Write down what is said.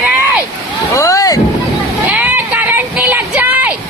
ओए। ए, करंट नहीं लग जाए।